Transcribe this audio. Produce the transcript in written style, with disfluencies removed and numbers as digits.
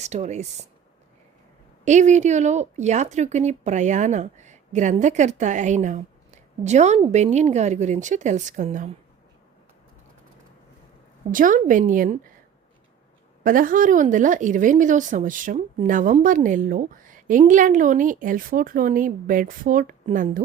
Stories. ఈ వీడియోలో యాత్రికుని ప్రయాణ గ్రంథకర్త అయిన జాన్ బెన్యన్ గారి గురించి తెలుసుకుందాం. జాన్ బెన్యన్ 1628వ సంవత్సరం నవంబర్ నెలలో ఇంగ్లాండ్లోని ఎల్ఫోర్ట్లోని బెడ్ఫోర్డ్ నందు.